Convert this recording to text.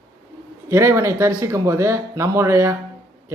இறைவனை தரிசிக்கும் போது நம்முடைய